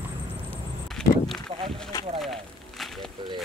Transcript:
Pakai suara ya.